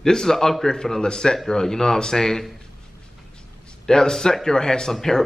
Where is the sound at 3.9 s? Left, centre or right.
Left.